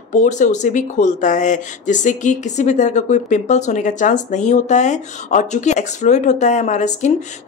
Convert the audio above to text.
Pores है उसे भी खोलता है, जिससे कि किसी भी तरह का कोई पिंपल्स होने का चांस नहीं होता है। और चूंकि एक्सफ्लोएट होता है हमारा स्किन,